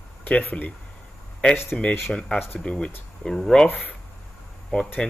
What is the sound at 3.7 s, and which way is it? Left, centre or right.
Speech, left.